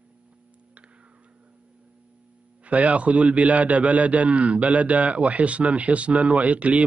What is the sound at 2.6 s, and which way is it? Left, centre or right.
A man's voice, right.